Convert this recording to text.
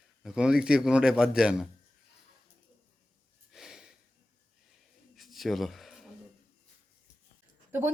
কোনো দিক থেকে কোনোটাই বাদ যায় না। চলো। তো।